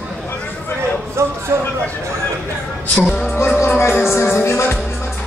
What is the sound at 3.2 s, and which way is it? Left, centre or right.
Music, left.